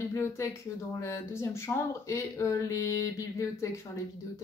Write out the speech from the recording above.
Bibliothèque dans la deuxième chambre et les bibliothèques, enfin les vidéothèques.